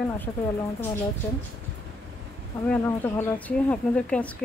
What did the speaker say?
আশা করি আল্লাহর মতো ভালো আছেন। আমি আল্লাহর মতো ভালো আছি। আপনাদেরকে আজকে